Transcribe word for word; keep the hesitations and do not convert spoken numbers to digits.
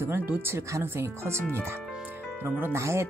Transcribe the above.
등을 놓칠 가능성이 커집니다. 그러므로 나의